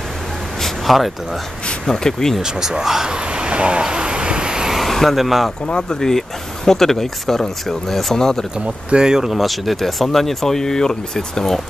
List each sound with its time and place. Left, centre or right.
0.6 s a sound: centre
0.9 s speech: centre
1.9 s speech: centre
2.4 s speech: centre
3.1 s speech: right
3.8 s vehicle: right
5.1 s speech: centre
5.8 s speech: centre
8.5 s speech: right
9.0 s speech: right
9.3 s speech: centre; by 11.5 s left